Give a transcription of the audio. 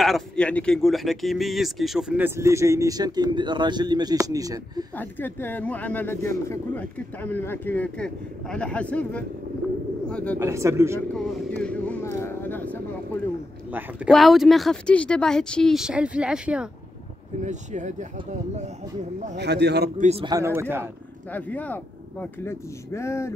يعرف يعني كينقولوا حنا كيميز، كيشوف الناس اللي جاي نيشان، كاين الراجل اللي ما جايش نيشان. واحد المعاملة ديال الخير، كل واحد كيتعامل معاه على حسب هذا، على حسب لوجه، هم على حسب عقولهم. الله يحفظك. وعاود ما خفتيش دابا هادشي يشعل في العافية؟ كاين هادشي هادي حضر الله، حضيه الله، حديه ربي سبحانه وتعالى. العافية راه كلات الجبال.